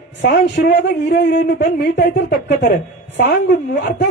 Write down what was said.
Song ಶುರುವಾದಾಗ hero heroine ಬಂದು meet ಆಯ್ತಾರೆ, ತಪ್ಕೋತಾರೆ. Song ಅರ್ಧ.